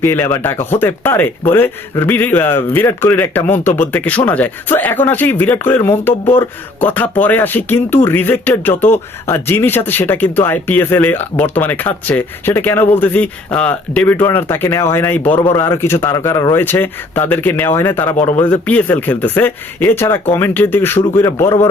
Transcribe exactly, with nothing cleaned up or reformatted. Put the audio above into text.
IPL আবার ডাকা হতে পারে বলে বিরাট কোহলির একটা মন্তব্য থেকে শোনা যায়। সো এখন আসি বিরাট কোহলির মন্তব্যর কথা পরে আসি, কিন্তু রিজেক্টেড যত জিনিস আছে সেটা কিন্তু আইপিএসএল এ বর্তমানে খাচ্ছে। সেটা কেন বলতেছি, ডেভিড ওয়ার্নার তাকে নেওয়া হয় নাই, বড় বড় আরো কিছু তারকারা রয়েছে তাদেরকে নেওয়া হয় নাই, তারা বড় বড় পিএসএল খেলতেছে। এছাড়া কমেন্ট্রি থেকে শুরু করে বড় বড়।